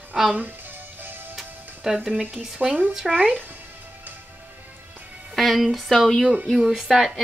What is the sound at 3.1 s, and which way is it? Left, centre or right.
Speech, right.